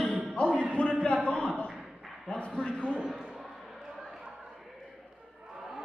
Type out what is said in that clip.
Oh, you put it back on. That's pretty cool.